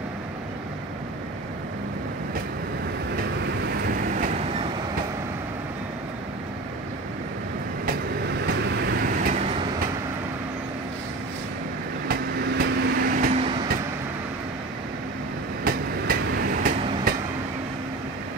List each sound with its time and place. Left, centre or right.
3.8 s train: right
7.8 s vehicle: right
12.1 s vehicle: right
15.6 s train: right